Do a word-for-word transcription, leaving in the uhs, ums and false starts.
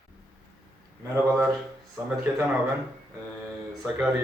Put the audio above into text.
Merhabalar, Samet Keten abi ben. Ee, Sakarya.